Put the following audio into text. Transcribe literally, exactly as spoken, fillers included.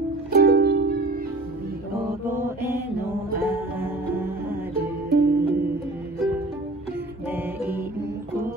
見覚えのあるレインコー。